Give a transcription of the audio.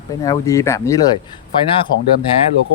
เป็น LED แบบนี้เลย ไฟหน้าของเดิมแท้โลโก้